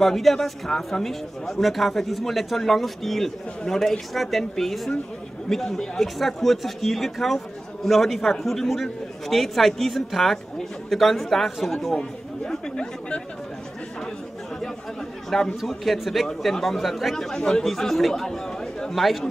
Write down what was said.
Awwer wieder was kaaft fer mich. Un dann kaaft er diesmal net so en lange Stiel. Un dann hat er extra den Besen mit em extra kurze Stiel gekauft. Un dann hat die Frau Kuddelmuddel, steht seit diesem Tag de ganze Tag so do. Un ab und zu kehrt se weg den Wamser Dreck von diesem Fleck. Meistens